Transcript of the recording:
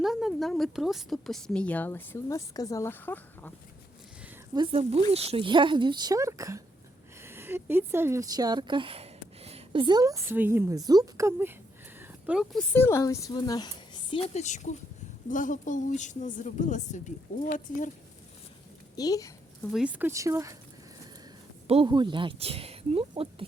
Вона над нами просто посміялася. Вона сказала: "Ха-ха. Ви забули, що я вівчарка?" І ця вівчарка взяла своїми зубками, прокусила ось вона сіточку благополучно, зробила собі отвір і вискочила погулять. Ну, от.